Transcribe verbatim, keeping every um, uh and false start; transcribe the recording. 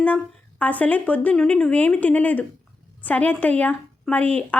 అసలే పొద్దు నుండి నువ్వేమి తినలేదు. సరే అత్తయ్య, మరి.